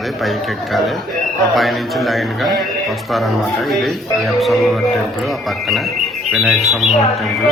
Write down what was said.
పైకి ఎక్కాలి. ఆ పైనుంచి లైన్గా వస్తారనమాట. ఇది అయ్యప్ప స్వామి వారి టెంపుల్, ఆ పక్కన వినాయక స్వామి వారి టెంపుల్.